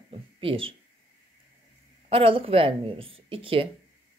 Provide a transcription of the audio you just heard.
1. Aralık vermiyoruz. 2.